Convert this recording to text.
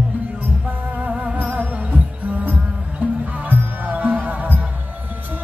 อยู่บ้าง